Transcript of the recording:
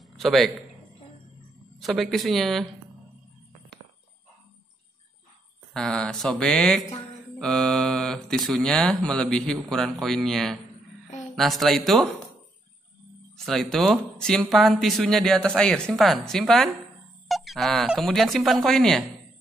Sobek. Sobek tisunya. Nah, sobek tisunya melebihi ukuran koinnya. Nah, setelah itu simpan tisunya di atas air. Simpan, simpan. Nah, kemudian simpan koinnya.